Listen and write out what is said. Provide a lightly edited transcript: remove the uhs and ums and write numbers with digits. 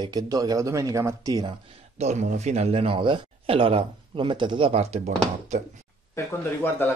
Che la domenica mattina dormono fino alle 9, e allora lo mettete da parte e buonanotte. Per quanto riguarda la